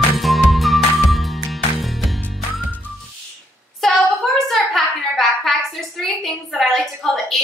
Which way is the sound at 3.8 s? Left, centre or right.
Centre.